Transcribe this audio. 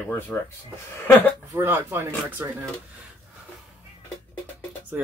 Where's Rex? We're not finding Rex right now. So.